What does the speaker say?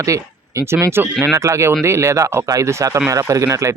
ఇంచుమించు నిన్నట్లాగే ఉంది, లేదా ఒక 5% మేర పెరిగినట్లయితే.